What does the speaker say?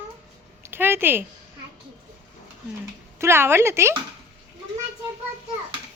खेळते. तुला आवडलं ते?